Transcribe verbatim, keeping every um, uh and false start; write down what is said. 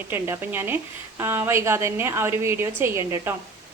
അപ്പം ഞാൻ വൈകാതെ തന്നെ ആ ഒരു വീഡിയോ ചെയ്യുന്നുണ്ട് കേട്ടോ.